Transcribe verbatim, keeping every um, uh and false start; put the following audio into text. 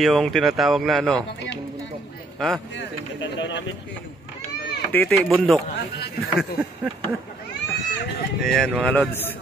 Yung tinatawag na ano? Ha? Titi Bundok. Ayan mga lods.